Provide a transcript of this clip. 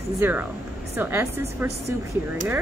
0. So S is for superior.